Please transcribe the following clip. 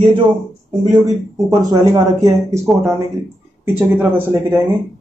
ये जो उंगलियों की ऊपर स्वेलिंग आ रखी है इसको हटाने के पीछे की तरफ ऐसे लेके जाएंगे।